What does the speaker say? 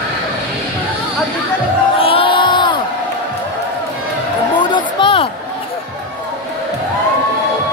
Ah! Budots pa!